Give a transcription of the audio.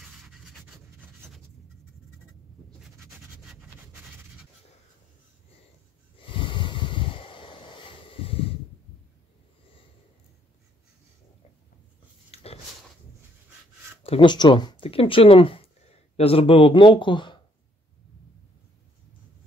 Так, ну що, таким чином я зробив обновку.